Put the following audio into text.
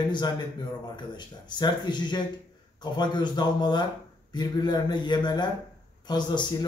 Zannetmiyorum arkadaşlar. Sert geçecek, kafa göz dalmalar, birbirlerine yemeler fazlasıyla.